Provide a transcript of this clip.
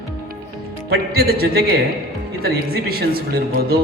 ಪಠ್ಯದ ಜೊತೆಗೆ ಈ ಥರ ಎಕ್ಸಿಬಿಷನ್ಸ್ಗಳಿರ್ಬೋದು.